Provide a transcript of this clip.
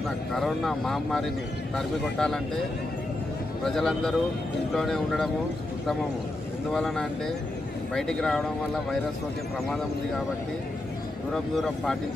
Corona మహమ్మారిని తరిమి కొట్టాలంటే ప్రజలందరూ ఇంట్లోనే ఉండడము ఉత్తమము. ఎందువలన అంటే బయటికి రావడం వల్ల వైరస్ సోకే ప్రమాదం ఉంది కాబట్టి దూరం దూరం పాటించాలి.